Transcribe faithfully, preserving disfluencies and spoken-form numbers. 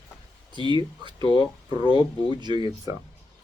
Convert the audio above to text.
Ті, хто пробуджується.